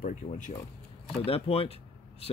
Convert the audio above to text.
Break your windshield. So at that point,